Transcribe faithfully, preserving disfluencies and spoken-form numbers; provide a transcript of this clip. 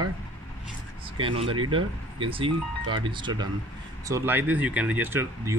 Scan on the reader, you can see card register done. So like this you can register.